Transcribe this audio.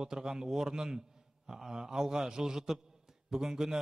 Отырған орнын алға жылжытып, бүгінгі күні.